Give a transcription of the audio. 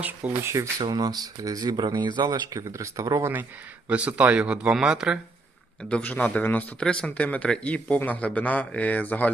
Получився у нас зібраний із залишків, відреставрований. Висота його 2 метри, довжина 93 см і повна глибина загальна.